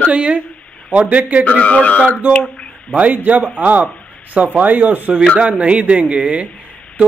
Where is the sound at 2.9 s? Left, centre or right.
Right.